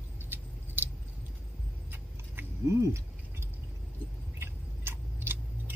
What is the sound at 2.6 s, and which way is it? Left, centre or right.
Keys jangling, right.